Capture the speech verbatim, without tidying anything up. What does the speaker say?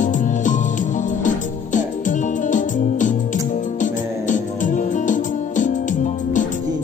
Man.